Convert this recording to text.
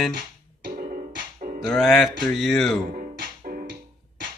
They're after you.